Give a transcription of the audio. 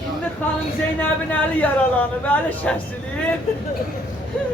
İndi xanım Zeynəbin əli yaralanıb, əli kəsilib.